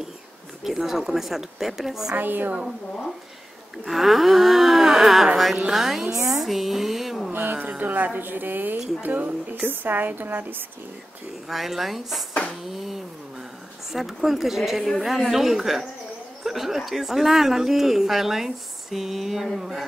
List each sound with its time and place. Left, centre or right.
0.7 s a woman's voice: centre
2.1 s a woman's voice: right
3.7 s a woman's voice: centre
6.4 s a sound: centre
7.3 s a woman's voice: right
11.4 s a woman's voice: centre
12.6 s a sound: centre
13.9 s a woman's voice: centre